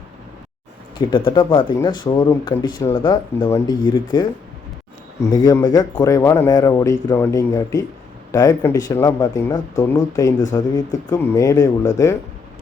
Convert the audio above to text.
கிட்டத்தட்ட பார்த்தீங்கன்னா ஷோரூம் கண்டிஷனில் தான் இந்த வண்டி இருக்குது. மிக மிக குறைவான நேரம் ஓடிக்கிற வண்டிங்காட்டி டயர் கண்டிஷன்லாம் பார்த்தீங்கன்னா 95%க்கும் மேலே உள்ளது.